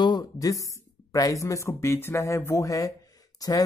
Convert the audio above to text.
तो जिस प्राइस में इसको बेचना है वो है 6।